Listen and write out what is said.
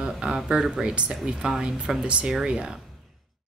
Vertebrates that we find from this area.